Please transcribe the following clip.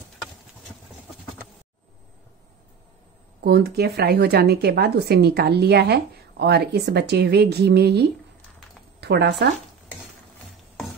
गोंद के फ्राई हो जाने के बाद उसे निकाल लिया है और इस बचे हुए घी में ही थोड़ा सा।